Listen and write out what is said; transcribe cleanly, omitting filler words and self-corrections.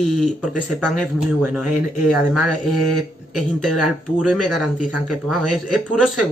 Y porque ese pan es muy bueno, además es integral puro y me garantizan que, vamos, es puro seguro.